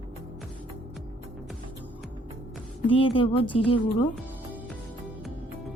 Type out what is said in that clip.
দিয়ে দেব জিরে গুঁড়ো।